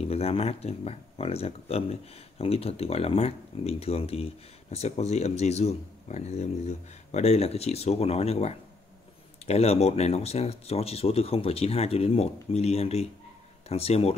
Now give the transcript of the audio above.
Và ra mát đấy các bạn, gọi là ra cực âm đấy. Trong kỹ thuật thì gọi là mát, bình thường thì nó sẽ có dây âm dây dương, bạn dây âm dây dương. Và đây là cái trị số của nó nha các bạn. Cái L1 này nó sẽ có chỉ số từ 0,92 cho đến 1 mH. Thằng C1.